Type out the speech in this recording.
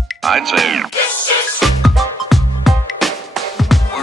I'd say.